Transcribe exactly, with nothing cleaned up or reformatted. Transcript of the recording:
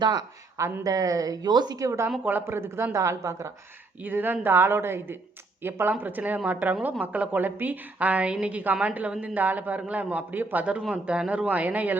தான் அந்த யோசிக்க விடாமல் குழப்புறதுக்கு தான் இந்த ஆள் பார்க்குறான். இதுதான் இந்த ஆளோட இது. எப்போல்லாம் பிரச்சனையை மாட்டுறாங்களோ மக்களை குழப்பி, இன்னைக்கு கமெண்ட்டில் வந்து இந்த ஆளை பாருங்களேன், அப்படியே பதறுவான், திணறுவான். ஏன்னா.